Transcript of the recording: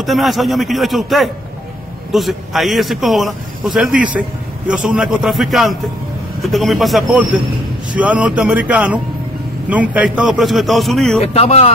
Usted me hace daño a mí que yo le he hecho a usted. Entonces, ahí él se encojona. Entonces él dice que yo soy un narcotraficante, yo tengo mi pasaporte, ciudadano norteamericano, nunca he estado preso en Estados Unidos. Estaba.